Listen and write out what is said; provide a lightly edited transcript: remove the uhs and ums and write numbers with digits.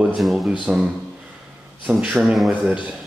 Woods and we'll do some trimming with it.